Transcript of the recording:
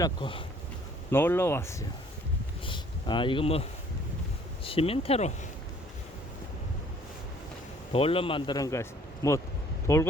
갖고 놀러 왔어요. 아, 이거 뭐 시멘트로 돌로 만드는 거, 뭐 돌.